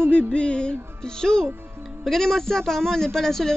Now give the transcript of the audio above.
Mon bébé, c'est chaud. Regardez-moi ça, apparemment elle n'est pas la seule.